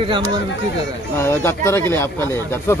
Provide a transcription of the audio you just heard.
हाँ, जात्रा के लिए, आपका लिए, जात्रा।